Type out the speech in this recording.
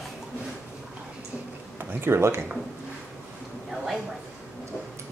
I think you were looking. No, I wasn't.